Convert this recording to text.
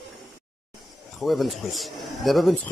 خويا بنت خويت دابا بنت.